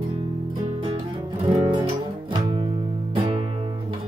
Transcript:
(no speech)